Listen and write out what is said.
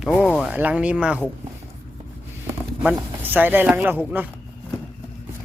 โอ้ลังนี้มาหก มันใส่ได้ลังละหกเนาะ